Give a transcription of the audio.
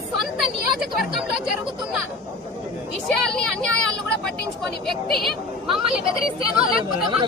సొంత నియోజకవర్గంలో జరుగుతున్న విషయాల్ని, అన్యాయాలను కూడా పట్టించుకోని వ్యక్తి మమ్మల్ని బెదిరిస్తేనో లేకపోతే.